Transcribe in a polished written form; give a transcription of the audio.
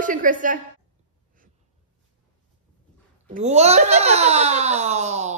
Krista. Wow!